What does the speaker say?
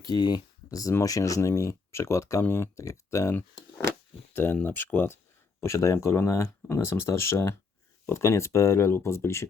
Z mosiężnymi przekładkami, tak jak ten na przykład, posiadają koronę. One są starsze. Pod koniec PRL-u pozbyli się.